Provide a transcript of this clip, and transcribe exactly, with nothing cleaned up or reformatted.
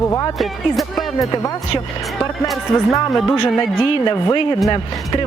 І запевнити вас, що партнерство з нами дуже надійне, вигідне, тривале.